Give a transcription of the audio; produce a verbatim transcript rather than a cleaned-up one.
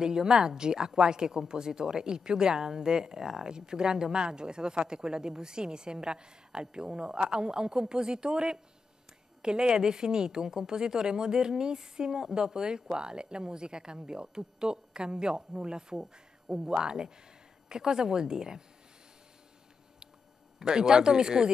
Degli omaggi a qualche compositore. Il più grande, eh, il più grande omaggio che è stato fatto è quello a Debussy, mi sembra, al più uno, a, un, a un compositore che lei ha definito un compositore modernissimo, dopo del quale la musica cambiò, tutto cambiò, nulla fu uguale. Che cosa vuol dire? Intanto Beh, guardi, mi scusi,